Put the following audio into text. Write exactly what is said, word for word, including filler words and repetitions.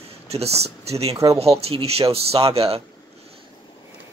to the, to the Incredible Hulk T V show Saga.